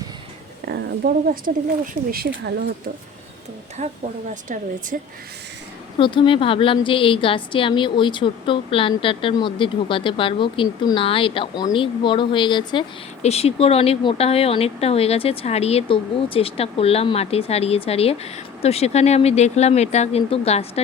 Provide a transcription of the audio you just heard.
বড় গাছটা দিলে অবশ্য বেশি ভালো হতো, তো থাক বড় গাছটা রয়েছে। প্রথমে ভাবলাম যে এই গাছটি আমি ওই ছোট্ট প্লান্টারটার মধ্যে ঢোকাতে পারবো, কিন্তু না, এটা অনেক বড় হয়ে গেছে, এর শিকড় অনেক মোটা হয়ে অনেকটা হয়ে গেছে। ছাড়িয়ে তবুও চেষ্টা করলাম মাটি ছাড়িয়ে ছাড়িয়ে, তো সেখানে আমি দেখলাম এটা কিন্তু গাছটা।